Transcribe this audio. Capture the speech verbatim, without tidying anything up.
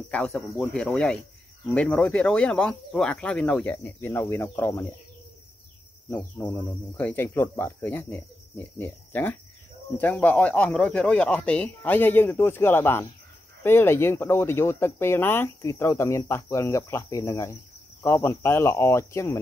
កៅសិបប្រាំបួនភាគរយហើយ មិនមែនមួយរយភាគរយទេណាបង ព្រោះអាខ្លះវានៅចេះ នេះវានៅវានៅក្រមនេះ នោះនោះនោះនោះ ឃើញចេញភ្លុតបាទ ឃើញនេះនេះនេះ អញ្ចឹងណា។ អញ្ចឹងបើឲ្យអស់មួយរយភាគរយអត់អស់ទេ ហើយយើងទទួលស្គាល់ឲ្យបាន ពេលដែលយើងបដូរទៅយកទឹកពេលណា គឺត្រូវតែមានប៉ះពាល់ងើបខ្លះពេលហ្នឹងហើយ ក៏ប៉ុន្តែល្អជាងមិន។